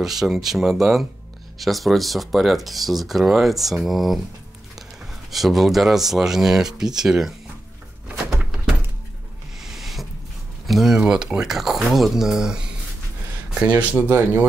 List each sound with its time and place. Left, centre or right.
0.0 s speech: centre
5.3 s speech: centre
9.6 s a sound: centre
10.7 s speech: centre; by 14.4 s right